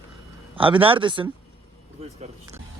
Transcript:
Abi neredesin? Buradayız kardeşim.